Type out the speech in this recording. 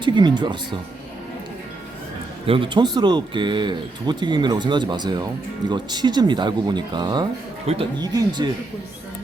튀김인 줄 알았어. 여러분들 촌스럽게 두부튀김이라고 생각하지 마세요. 이거 치즈입니다. 알고 보니까. 일단 이게 이제.